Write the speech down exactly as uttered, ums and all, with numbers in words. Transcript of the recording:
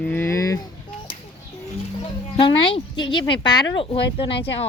ม น้องไหนหยิบหยิบให้ป้าดูลูกหวยตัวไหนจะออก.